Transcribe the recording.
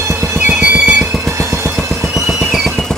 (no speech)